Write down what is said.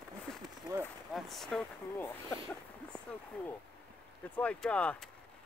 Look at the slip. That's so cool. It's so cool. It's like,